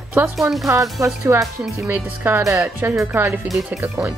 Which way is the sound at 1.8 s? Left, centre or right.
Right.